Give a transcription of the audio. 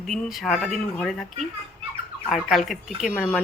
দিন সারাটা দিন ঘরে থাকি, আর কালকের থেকে মানে।